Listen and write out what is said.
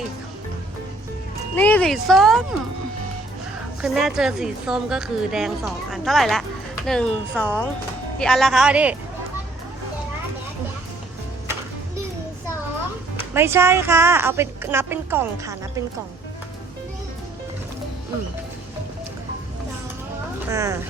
นี่สีส้ม คุณแม่เจอสีส้มก็คือแดงสองอันเท่าไหร่ละหนึ่งสองกี่อันละคะอันนี้ เดี๋ยวนะเดี๋ยวเดี๋ยวหนึ่งสอง ไม่ใช่ค่ะ เอาเป็นนับเป็นกล่องค่ะ นับเป็นกล่อง หนึ่ง อืม สอง อ่า